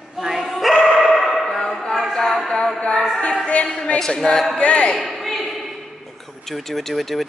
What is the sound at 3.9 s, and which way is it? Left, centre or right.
A capella, centre.